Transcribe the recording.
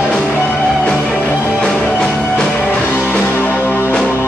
(no speech)